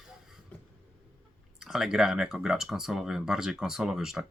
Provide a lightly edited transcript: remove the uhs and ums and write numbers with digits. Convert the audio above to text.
Ale grałem jako gracz konsolowy, bardziej konsolowy, że tak.